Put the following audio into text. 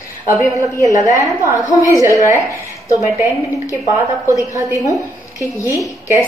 अभी मतलब ये लगाया ना तो आंखों में जल रहा है, तो मैं 10 मिनट के बाद आपको दिखाती हूँ कि ये कैसे।